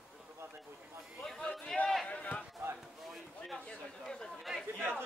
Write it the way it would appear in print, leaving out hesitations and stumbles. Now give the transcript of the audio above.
Wyprowadzaj Wojtek.